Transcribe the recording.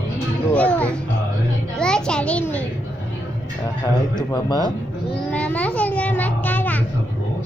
Lua, ¿qué? Lua Chalini. Ajá, ¿y tu mamá? Mi mamá se llama Cara.